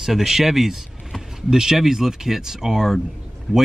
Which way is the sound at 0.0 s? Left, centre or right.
Centre.